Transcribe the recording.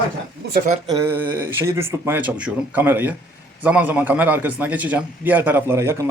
Bu sefer şeyi düz tutmaya çalışıyorum, kamerayı. Zaman zaman kamera arkasına geçeceğim. Diğer taraflara yakın.